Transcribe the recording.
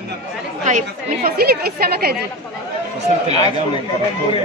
طيب من فصيلة إيه السمكة دي؟ فصيلة العجام والبراكودا.